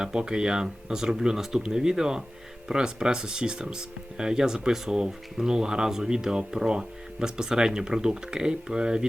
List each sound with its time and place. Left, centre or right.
0.0 s speech: centre